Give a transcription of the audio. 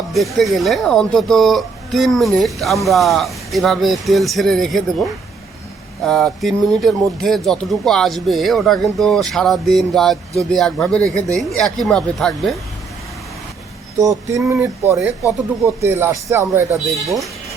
দেখতে গেলে অন্তত 3 মিনিট আমরা এভাবে তেল ছেড়ে রেখে দেব। 3 মিনিটের মধ্যে যতটুকু আসবে ওটা কিন্তু সারা দিন রাত যদি একভাবে রেখে দেই একই মাপে থাকবে। তো 3 মিনিট পরে কতটুকু তেল আসছে আমরা এটা দেখব।